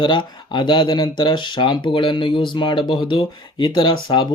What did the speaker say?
ಅದಾದ ನಂತರ ಶಾಂಪುಗಳನ್ನು ಯೂಸ್ ಮಾಡಬಹುದು, ಇತರ ಸಾಬೂನು.